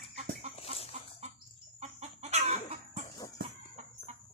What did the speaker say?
(no speech)